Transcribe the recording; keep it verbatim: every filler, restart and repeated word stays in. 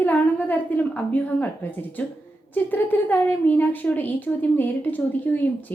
ലാണെന്ന തരത്തിലും അഭ്യൂഹങ്ങൾ പ്രചരിച്ചു. ചിത്രത്തിന് താഴെ മീനാക്ഷിയോട് ഈ ചോദ്യം നേരിട്ട് ചോദിക്കുകയും.